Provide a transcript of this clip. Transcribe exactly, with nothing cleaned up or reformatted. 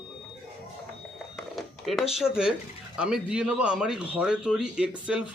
এটার সাথে আমি দিয়ে নেবো আমারই ঘরে তৈরি এক্সেল।